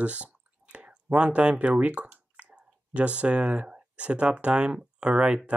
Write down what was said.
One time per week, just set up time, write.